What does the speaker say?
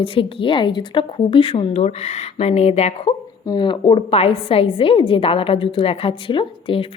গিয়ে। আর এই জুতোটা খুবই সুন্দর, মানে দেখো ওর পায়ের সাইজে যে দাদাটা জুতো দেখাচ্ছিল।